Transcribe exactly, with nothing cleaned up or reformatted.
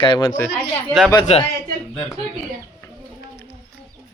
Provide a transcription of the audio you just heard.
काय म्हणतोय. जा बस जा.